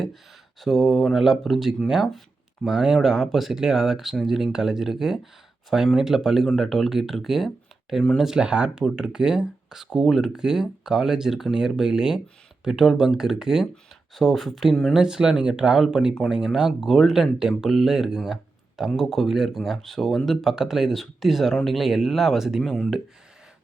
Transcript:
So நல்லா புரிஞ்சுக்குங்க. மனையோட ஆப்போசிட்லேயே Radhakrishnan engineering college இருக்குது. 5 மினிட்ல பள்ளிகொண்டா டோல்கேட் இருக்குது. 10 மினிட்ஸில் ஏர்போர்ட் இருக்குது, ஸ்கூல் இருக்குது, காலேஜ் இருக்குது, நியர்பைலே பெட்ரோல் பங்க் இருக்குது. ஸோ 15 மினிட்ஸில் நீங்கள் ட்ராவல் பண்ணி போனீங்கன்னா கோல்டன் டெம்பிளில் இருக்குங்க, தங்க கோவிலே இருக்குங்க. ஸோ வந்து பக்கத்தில் இதை சுற்றி சரௌண்டிங்கில் எல்லா வசதியுமே உண்டு.